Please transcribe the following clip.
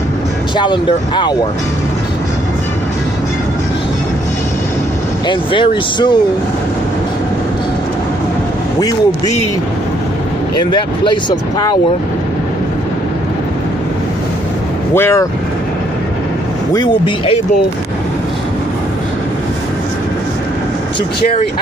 calendar hour. And very soon, we will be in that place of power where we will be able to carry